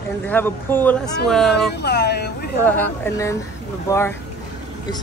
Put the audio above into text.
And they have a pool as well. Wow. And then the bar is